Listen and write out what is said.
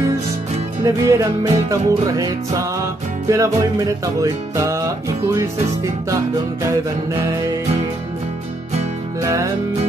Ne viedä meiltä murheet saa, vielä voimme ne tavoittaa, ikuisesti tahdon käyvän näin.